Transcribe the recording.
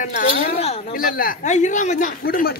இல்ல இல்ல இருடா மச்சான், குடும்பம்.